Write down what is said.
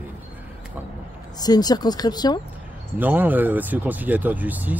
C'est une circonscription? Non, c'est le conciliateur de justice.